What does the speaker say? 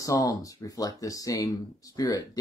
Psalms reflect this same spirit.